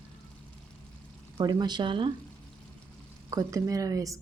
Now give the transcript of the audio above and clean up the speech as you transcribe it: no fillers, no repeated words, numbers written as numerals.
పొడి మసాలా, కొత్తిమీర వేసుకొని.